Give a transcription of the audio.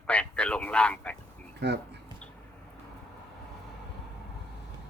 8จะลงล่างไป ครับ